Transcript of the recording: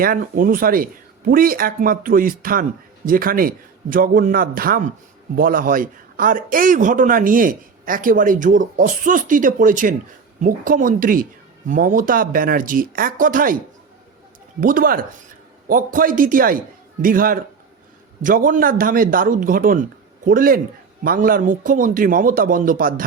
জ্ঞান অনুসারে পুরী একমাত্র স্থান যেখানে জগন্নাথ ধাম বলা হয়। আর এই ঘটনা নিয়ে একেবারে জোর অস্বস্তিতে পড়েছেন মুখ্যমন্ত্রী মমতা ব্যানার্জি। এক কথায় বুধবার অক্ষয় তৃতীয়ায় দীঘার জগন্নাথ ধামে দ্বারোদ্ঘাটন করলেন বাংলার মুখ্যমন্ত্রী মমতা বন্দ্যোপাধ্যায়।